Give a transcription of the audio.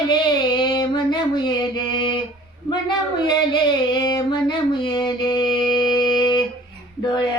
मन मुयले, मन मुयले, मन मुयले डोळ्या.